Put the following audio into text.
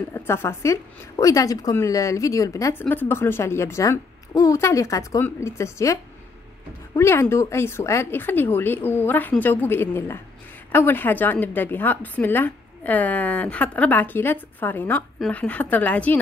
التفاصيل. وإذا عجبكم الفيديو البنات ما تبخلوش عليا ب j'aime وتعليقاتكم للتشجيع، واللي عنده اي سؤال يخليه لي وراح نجاوبه بإذن الله. أول حاجة نبدا بها بسم الله، نحط 4 كيلات فرينه، راح نحضر العجينة.